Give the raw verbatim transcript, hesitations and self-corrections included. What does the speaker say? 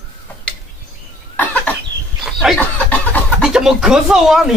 哎，你怎么咳嗽啊你？